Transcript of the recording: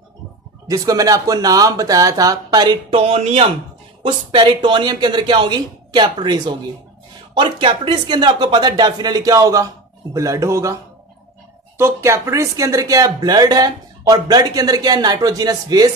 जिसको मैंने आपको नाम बताया था पेरिटोनियम, उस पेरिटोनियम के अंदर क्या होगी? कैपिलरीज होगी। और कैपिलरीज के अंदर आपको पता है डेफिनेटली क्या होगा? ब्लड होगा। तो कैपिलरीज के अंदर क्या है? ब्लड है, और ब्लड के अंदर क्या है? Nitrogenous waste.